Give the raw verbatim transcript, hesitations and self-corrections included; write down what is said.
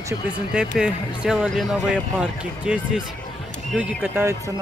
В Газиантепе сделали новые парки, где здесь люди катаются на